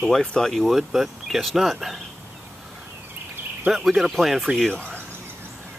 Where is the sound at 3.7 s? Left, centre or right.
Centre.